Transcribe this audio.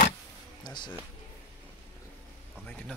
That's it. I'll make another.